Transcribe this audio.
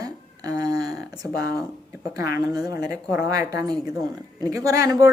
സ്വഭാവം ഇപ്പോൾ കാണുന്നത് വളരെ കുറവായിട്ടാണ് എനിക്ക് തോന്നുന്നത്. എനിക്ക് കുറേ അനുഭവം.